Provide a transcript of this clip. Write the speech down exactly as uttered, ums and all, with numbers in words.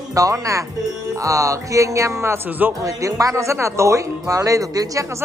Đó là uh, khi anh em sử dụng thì tiếng bass nó rất là tối và lên được tiếng chép nó rất.